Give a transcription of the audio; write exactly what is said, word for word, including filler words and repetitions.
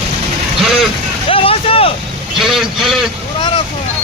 Hello hello hello.